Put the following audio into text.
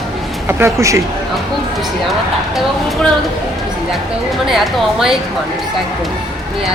আপনারা খুশি? খুব খুশি, আমার ডাক্তারবাবুর উপরে আমাদের খুব খুশি। ডাক্তারবাবু মানে এত অমায়িক মানুষ একদম, উনি।